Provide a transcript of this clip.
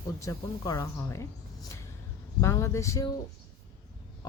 উদযাপন করা হয়। বাংলাদেশেও।